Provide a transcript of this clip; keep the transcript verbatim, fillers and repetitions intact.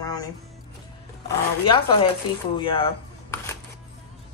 Uh, we also have seafood, y'all.